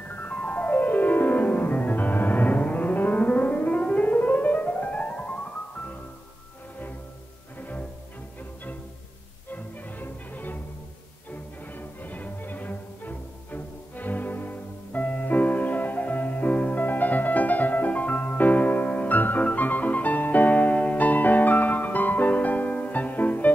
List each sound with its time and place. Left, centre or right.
0.0 s music: left
9.5 s music: left
11.7 s music: left